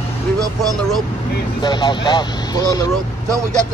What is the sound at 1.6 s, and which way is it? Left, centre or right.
Speech, centre.